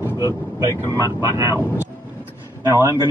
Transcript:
that they can map that out. Now I'm going